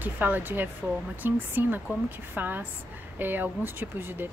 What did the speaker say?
Que fala de reforma, que ensina como que faz alguns tipos de